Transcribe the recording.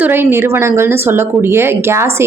துறை நிறுவனங்கள்னு சொல்லக்கூடிய கேஸ்.